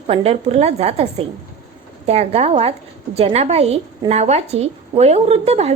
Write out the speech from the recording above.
पंढरपूरला जात असे. त्या गावात जनाबाई नावाची वयोवृद्ध.